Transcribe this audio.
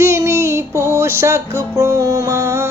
যিনি পোশাক প্রমাণ।